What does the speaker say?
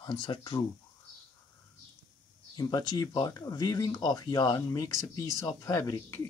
Answer true. اَمہِ پَتہٕ چھُ یہِ part, weaving of yarn makes a piece of fabric.